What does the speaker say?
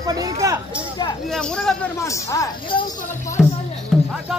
இருக்க இந்த முருகப்பெருமான் இரவு பகல் பார்க்காது.